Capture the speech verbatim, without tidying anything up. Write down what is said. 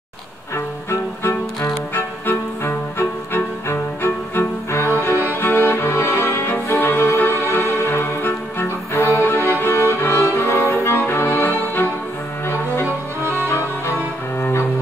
(no speech)